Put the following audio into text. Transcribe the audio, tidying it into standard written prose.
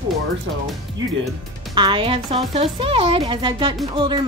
Before, so you did. I have also said, as I've gotten older,